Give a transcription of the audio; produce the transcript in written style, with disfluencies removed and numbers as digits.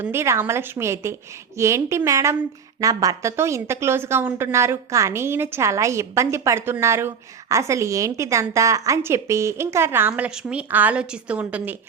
రామలక్ష్మి అయితే. ఏంటి మేడం, నా భర్తతో ఇంత క్లోజ్గా ఉంటున్నారు, కానీ ఈయన చాలా ఇబ్బంది పడుతున్నారు, అసలు ఏంటిదంతా అని చెప్పి ఇంకా రామలక్ష్మి ఆలోచిస్తూ ఉంటుంది.